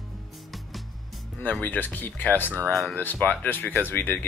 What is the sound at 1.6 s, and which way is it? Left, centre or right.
Speech, left.